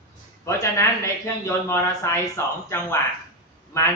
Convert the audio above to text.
เพราะฉะนั้นในเครื่องยนต์มอเตอร์ไซค์2จังหวะ มัน